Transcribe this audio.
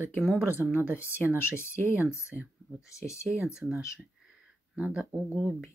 Таким образом надо все наши сеянцы, вот все сеянцы наши, надо углубить.